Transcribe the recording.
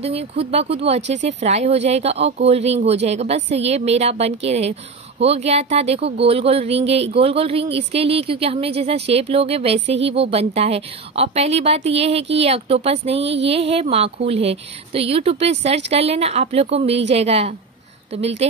दूंगी, खुद ब खुद वो अच्छे से फ्राई हो जाएगा और गोल रिंग हो जाएगा। बस ये मेरा बन के रहे हो गया था। देखो गोल गोल रिंग है, गोल गोल रिंग इसके लिए क्योंकि हमने जैसा शेप लोगे वैसे ही वो बनता है। और पहली बात ये है कि ये ऑक्टोपस नहीं है, ये है माखूल है। तो यूट्यूब पे सर्च कर लेना, आप लोग को मिल जाएगा। तो मिलते।